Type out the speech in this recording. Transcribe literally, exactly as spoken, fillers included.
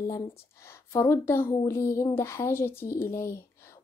فرده لي عند حاجتي إليه.